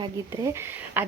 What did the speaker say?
ಆಗಿದ್ದರೆ.